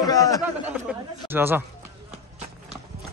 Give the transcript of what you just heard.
ཨ་སང་།